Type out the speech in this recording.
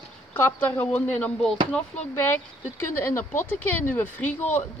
Kap daar gewoon in een bol knoflook bij. Dit kun je in een potje in uw frigo.